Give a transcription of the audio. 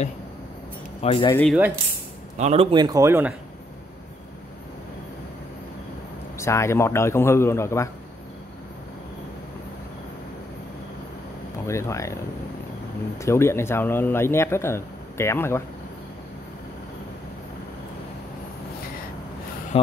Rồi dày ly rưỡi. Nó đúc nguyên khối luôn này. Xài thì một đời không hư luôn rồi các bác. Một cái điện thoại thiếu điện hay sao nó lấy nét rất là kém mà các bác.